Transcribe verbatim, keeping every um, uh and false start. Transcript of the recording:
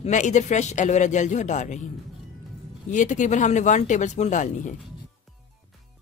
मैं इधर fresh aloe vera gel जो है डाल रही हूँ। ये तकरीबन हमने one table spoon डालनी है।